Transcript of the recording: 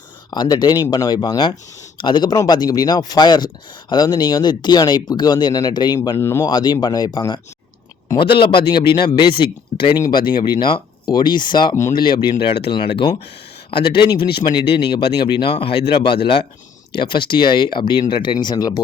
அந்த ட்ரைனிங் பண்ண வைப்பாங்க. அதுக்கப்புறம் பார்த்திங்க அப்படின்னா ஃபயர், அதாவது வந்து நீங்கள் வந்து தீ அணைப்புக்கு வந்து என்னென்ன ட்ரைனிங் பண்ணணுமோ அதையும் பண்ண வைப்பாங்க. முதல்ல பார்த்திங்க அப்படின்னா பேசிக் ட்ரைனிங் பார்த்திங்க அப்படின்னா ஒடிசா முண்டலி அப்படின்ற இடத்துல நடக்கும். அந்த ட்ரைனிங் ஃபினிஷ் பண்ணிவிட்டு நீங்கள் பார்த்திங்க அப்படின்னா ஹைதராபாத்தில் FSTI அப்படின்ற ட்ரைனிங் சென்டரில்.